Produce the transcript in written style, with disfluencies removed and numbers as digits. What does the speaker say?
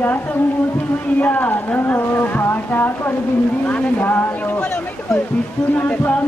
పూసి ఉయ్యాలో, పాట కొరిగింది ఉయ్యాలో, పిచ్చున స్వామి.